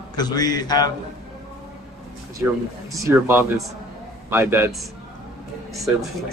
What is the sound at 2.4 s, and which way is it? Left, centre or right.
Speech, centre.